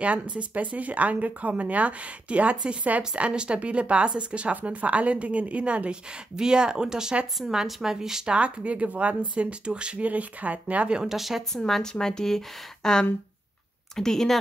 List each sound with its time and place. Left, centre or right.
0.0 s a woman's voice: right; by 8.4 s centre
8.4 s speech: right
11.0 s speech: centre
11.5 s speech: centre